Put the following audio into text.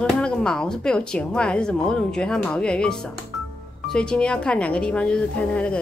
说它那个毛是被我剪坏还是什么？我怎么觉得它毛越来越少？所以今天要看两个地方，就是看它那个。